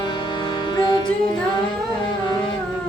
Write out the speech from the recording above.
Brajdham.